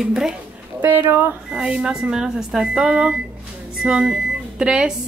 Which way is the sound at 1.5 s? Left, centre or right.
Centre.